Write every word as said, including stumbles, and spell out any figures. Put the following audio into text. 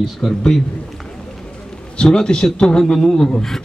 Скарби, цуратися того минулого.